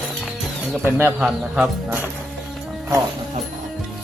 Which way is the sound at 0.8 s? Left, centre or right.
Right.